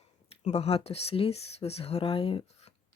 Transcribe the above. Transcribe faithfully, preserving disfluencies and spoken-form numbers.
Багато сліз згорає.